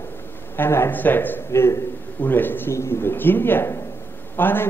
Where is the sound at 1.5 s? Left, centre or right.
Left.